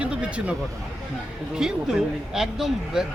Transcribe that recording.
কিন্তু বিচ্ছিন্ন ঘটনা, কিন্তু একদম।